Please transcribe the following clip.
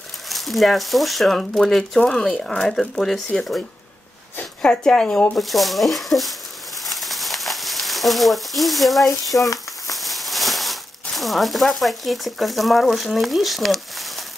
Для суши он более темный, а этот более светлый. Хотя они оба темные. Вот. И взяла еще два пакетика замороженной вишни.